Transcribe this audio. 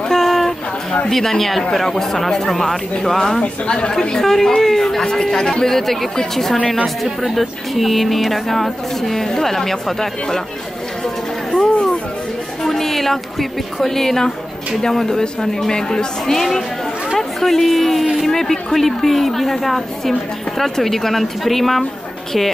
Di Daniel, però questo è un altro marchio, eh. Che carino! Aspettate. Vedete che qui ci sono i nostri prodottini, ragazzi. Dov'è la mia foto? Eccola. Unila qui piccolina. Vediamo dove sono i miei glossini. Eccoli, i miei piccoli baby, ragazzi. Tra l'altro vi dico in anteprima che